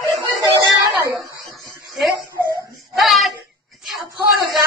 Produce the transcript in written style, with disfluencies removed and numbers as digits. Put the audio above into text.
بعد پا رو.